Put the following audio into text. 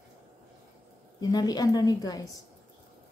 Dinalian ra ni, guys.